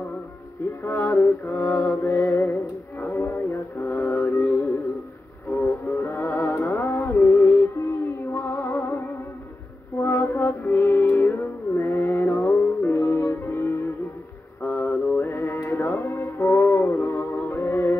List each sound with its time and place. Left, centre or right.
0.8 s music: left
1.2 s mantra: left
1.7 s mantra: left
3.0 s music: left
9.9 s mantra: left
10.4 s music: left
15.1 s music: left